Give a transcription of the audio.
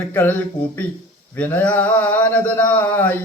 കഴൽ കൂപ്പി വിനയാനതനായി.